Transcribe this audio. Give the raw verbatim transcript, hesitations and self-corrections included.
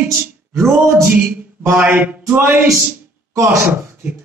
H rho g by twice cos of theta.